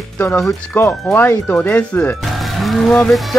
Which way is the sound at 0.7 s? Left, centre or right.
Left.